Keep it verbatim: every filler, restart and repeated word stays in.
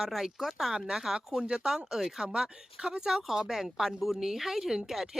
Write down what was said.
อะไรก็ตามนะคะ คุณจะต้องเอ่ยคำว่าข้าพเจ้าขอแบ่งปันบุญนี้ให้ถึงแก่เท